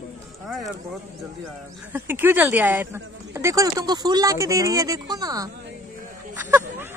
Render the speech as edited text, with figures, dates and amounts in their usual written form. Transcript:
हाँ यार, बहुत जल्दी आया। क्यों जल्दी आया इतना? देखो तुमको फूल ला के दे रही है, देखो ना।